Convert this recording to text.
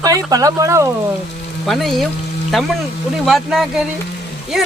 પછી ભલા મળો. પણ એ તમને પૂરી વાત ના કરી. એ.